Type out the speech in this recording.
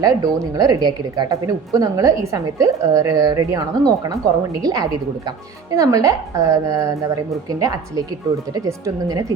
ഡോ നിങ്ങൾ റെഡിയാക്കി എടുക്കുക കേട്ടോ. പിന്നെ ഉപ്പ് നിങ്ങൾ ഈ സമയത്ത് റെഡി ആണോ എന്ന് നോക്കണം, കുറവുണ്ടെങ്കിൽ ആഡ് ചെയ്ത് കൊടുക്കാം. ഇനി നമ്മളുടെ എന്താ പറയുക മുറുക്കിന്റെ അച്ചിലേക്ക് ഇട്ട് കൊടുത്തിട്ട് ജസ്റ്റ് ഒന്നിങ്ങനെ.